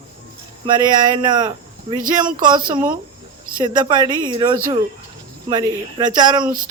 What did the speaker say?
మరి ఆయన విజయం కోసము సిద్ధపడి ఈరోజు మరి ప్రచారం.